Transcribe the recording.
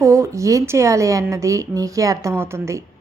ఏం చేయాలి అన్నది నీకే అర్థమవుతుంది.